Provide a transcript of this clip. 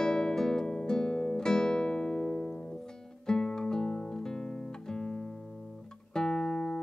(no speech)